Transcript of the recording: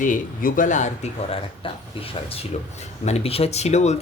যে যুগল আরতি করার একটা বিষয় ছিল, মানে বিষয় ছিল বলতে।